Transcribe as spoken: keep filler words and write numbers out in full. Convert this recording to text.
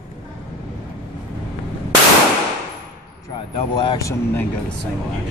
Try double action and then go to single action.